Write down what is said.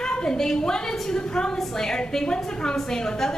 Happened? They went into the promised land, or they went to the promised land with other